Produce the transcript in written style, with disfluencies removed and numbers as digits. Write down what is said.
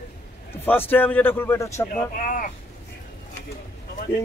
ফার্স্টে আমি যেটা খুলবো এটা হচ্ছে আপনার।